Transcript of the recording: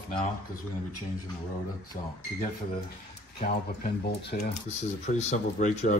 Now, because we're going to be changing the rotor. So you get for the caliper pin bolts here. This is a pretty simple brake job.